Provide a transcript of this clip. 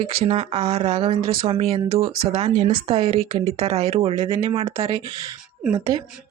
ಕ್ಷಣ ಆ ರಾಘವೇಂದ್ರ ಸ್ವಾಮಿ ಎಂದು ಸದಾ ನೆನೆಸ್ತಾ ಇರಿ. ಖಂಡಿತ ರಾಯರು ಒಳ್ಳೆಯದನ್ನೇ ಮಾಡ್ತಾರೆ. ಮತ್ತು.